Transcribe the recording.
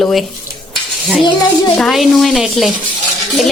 હોય. ગાયનું હોય ને એટલે.